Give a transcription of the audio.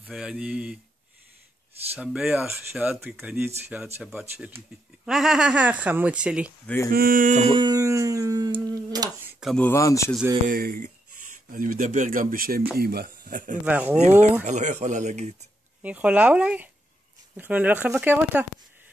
ואני שמח שאת קנית, שאת שבת שלי. חמוד שלי. כמובן שזה, אני מדבר גם בשם אימא. ברור. אימא כבר לא יכולה להגיד. היא יכולה אולי? אנחנו נלך לבקר אותה.